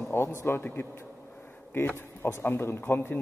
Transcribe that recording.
Ordensleute geht, aus anderen Kontinenten.